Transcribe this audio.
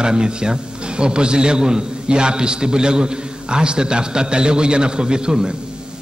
Παραμύθια, όπως λέγουν οι άπιστοι που λέγουν άστε τα αυτά, τα λέγω για να φοβηθούμε.